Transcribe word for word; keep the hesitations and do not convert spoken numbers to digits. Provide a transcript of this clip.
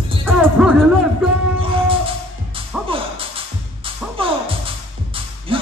L Crooked, let's go! Come on. Come on.